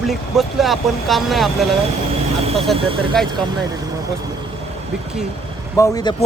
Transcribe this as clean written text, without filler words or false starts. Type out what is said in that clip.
Public बसलोय आपण, काम नाही आपल्याला आत्ता सध्या तर काहीच काम नाही, त्याच्यामुळे बसलो. बिक्की भाऊ इथं.